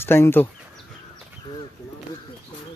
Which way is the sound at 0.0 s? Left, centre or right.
Centre.